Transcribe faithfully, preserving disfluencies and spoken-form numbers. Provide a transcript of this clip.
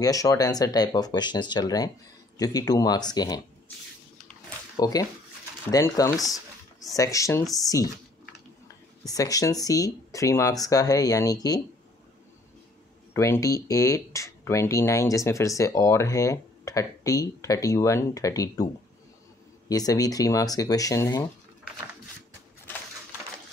गया। Short answer type of questions चल रहे हैं जो कि टू मार्क्स के हैं। Okay, then comes section C. Section C three marks का है, यानी कि twenty eight, twenty nine जिसमें फिर से और है, thirty, thirty one, thirty two, ये सभी थ्री मार्क्स के क्वेश्चन हैं।